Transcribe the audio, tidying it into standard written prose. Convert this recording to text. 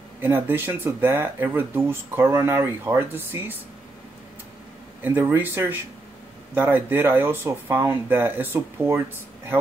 In addition to that, it reduced coronary heart disease. In the research that I did, I also found that it supports